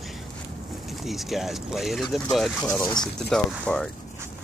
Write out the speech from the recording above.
Look at these guys playing in the mud puddles at the dog park.